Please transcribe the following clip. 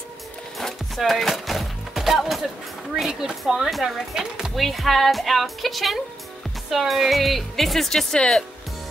So that was a pretty good find, I reckon. We have our kitchen. So this is just a